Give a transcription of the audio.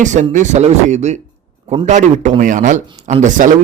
சென்று செலவு செய்து கொண்டாடி விட்டோமேயானால் அந்த செலவு.